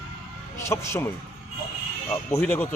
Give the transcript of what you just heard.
সবসময় বহিরাগত।